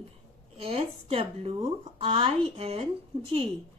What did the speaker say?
S W I N G.